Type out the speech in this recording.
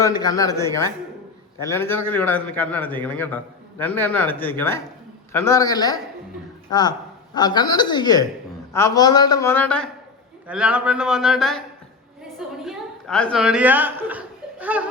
കണ്ണടച്ച് നിൽക്കണേ. കല്യാണ ചെറുക്കൻ ഇവിടെ നിന്ന് കണ്ണടച്ച് നിൽക്കണം കേട്ടോ. രണ്ട് കണ്ണടച്ച് നിൽക്കണേ. കണ്ണ് തുറക്കല്ലേ. ആ ആ കണ്ണടച്ച് നിൽക്കേ. ആ പോന്നാട്ടെ പോന്നാട്ടെ, കല്യാണ പെണ്ണ് പോന്നാട്ടെ. ആ സോണിയ.